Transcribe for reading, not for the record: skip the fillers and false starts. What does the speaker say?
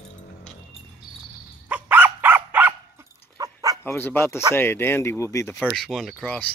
I was about to say, Dandy will be the first one to cross